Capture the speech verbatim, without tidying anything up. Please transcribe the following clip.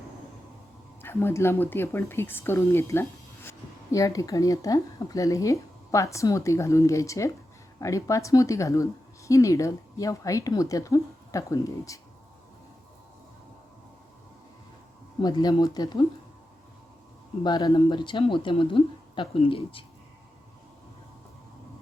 मधला मोती आपण फिक्स करून घेतला. या ठिकाणी आता आपल्याला हे पाच मोती घालून घ्यायचे आहेत आणि पाच मोती घालून ही निडल या व्हाईट मोत्यातून टाकून घ्यायची. मधल्या मोत्यातून बारा नंबरच्या मोत्यामधून टाकून घ्यायची.